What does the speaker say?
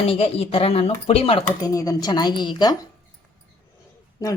ಈಗ ಈ ಥರ ನಾನು ಪುಡಿ ಮಾಡ್ಕೋತೀನಿ ಇದನ್ನು ಚೆನ್ನಾಗಿ. ಈಗ ನೋಡಿ.